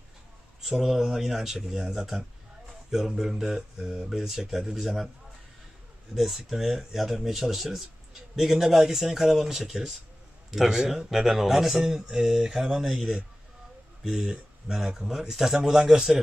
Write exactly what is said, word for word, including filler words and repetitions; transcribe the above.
Sorular olanlar yine aynı şekilde, yani zaten yorum bölümünde e, belirteceklerdir. Biz hemen desteklemeye, yardım etmeye çalışırız. Bir günde belki senin karavanını çekeriz. Tabii. Videosunu. Neden olmasın? Ben de senin e, karavanla ilgili bir merakım var. İstersen buradan gösterelim.